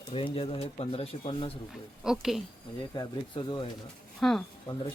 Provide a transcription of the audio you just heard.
Range आहे 1550 रुपये. म्हणजे फॅब्रिकचा जो आहे ना, 1500.